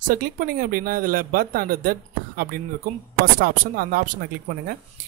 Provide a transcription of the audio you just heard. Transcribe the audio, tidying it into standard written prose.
So click பண்ணிங்க அப்படின்னா இதில் birth and death அப்படின்னு இருக்கும் ஃபஸ்ட் ஆப்ஷன். அந்த ஆப்ஷனை கிளிக் பண்ணுங்கள்.